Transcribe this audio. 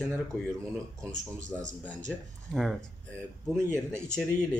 Kenara koyuyorum. Onu konuşmamız lazım bence. Evet. Bunun yerine içeriğiyle